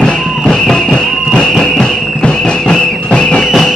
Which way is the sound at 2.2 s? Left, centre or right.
Left.